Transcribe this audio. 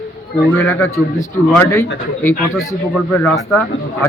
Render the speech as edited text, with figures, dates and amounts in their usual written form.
পৌর এলাকার 24টি ওয়ার্ডেই এই পথশ্রী প্রকল্পের রাস্তা।